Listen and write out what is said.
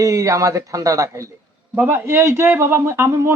এই আমাদের ঠান্ডাটা খাইলে। বাবা এইটাই বাবা, আমি।